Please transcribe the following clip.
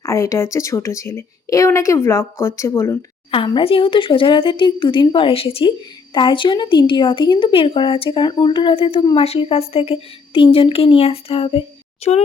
আর এটা হচ্ছে ছোট ছেলে, এ ওনাকে ভ্লগ করছে বলুন। আমরা যেহেতু সোজা রথের ঠিক দুদিন পর এসেছি, তাই জন্য তিনটি রথই কিন্তু বের করা আছে, কারণ উল্টো রথে তো মাসির কাছ থেকে তিনজনকে নিয়ে আসতে হবে। চলুন।